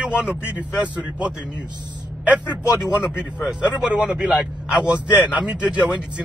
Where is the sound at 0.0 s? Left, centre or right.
Centre.